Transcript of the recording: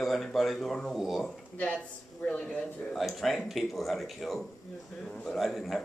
Anybody during the war. That's really good. I trained people how to kill, but I didn't have